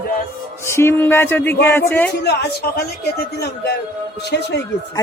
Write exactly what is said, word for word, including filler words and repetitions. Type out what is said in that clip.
শিম গাছ ওদিকে আছে। ছিল, আজ সকালে কেটে দিলাম, শেষ হয়ে গেছে।